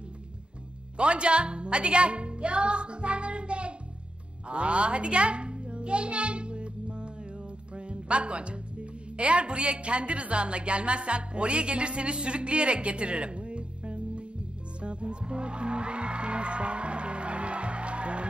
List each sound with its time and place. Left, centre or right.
0.9 s speech: right
4.5 s a sound: right
7.7 s music: right
9.1 s a woman's voice: right
14.8 s music: right